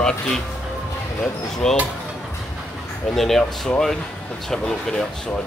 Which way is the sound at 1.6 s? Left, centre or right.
Centre.